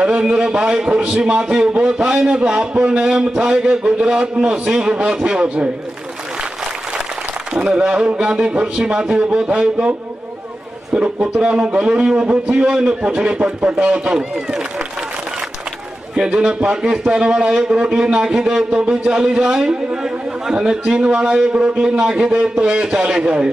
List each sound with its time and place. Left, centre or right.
0.0 s a man's voice: centre
7.5 s a man's voice: centre
11.0 s a man's voice: right
16.3 s a man's voice: right